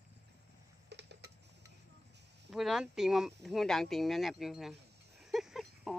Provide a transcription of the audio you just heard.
ผู้นั้นติงมา หูดังติงมาแนบอยู่นะ